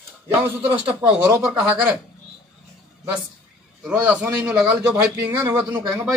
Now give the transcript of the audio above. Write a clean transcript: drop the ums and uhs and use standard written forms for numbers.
या में सुतरा टपका हो पर कहा करे बस रोज आसमान ही लगा ले, जो भाई पिएंगे ना वो तो कहेंगे भाई।